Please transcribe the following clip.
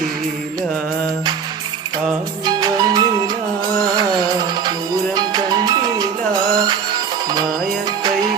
കാവി വന്നില്ല, പൂരം കണ്ടില്ല, മായക്കൈ.